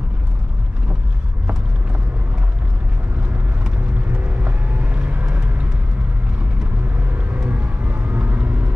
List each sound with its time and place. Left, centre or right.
4.1 s vehicle: right
7.4 s vehicle: right